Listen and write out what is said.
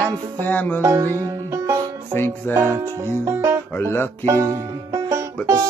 And family think that you are lucky, but the